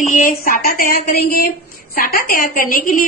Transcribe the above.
लिए साटा तैयार करेंगे। साटा तैयार करने के लिए।